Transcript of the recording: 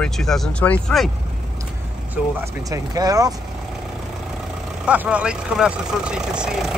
2023. So all that's been taken care of. Last but not least, coming out to the front so you can see in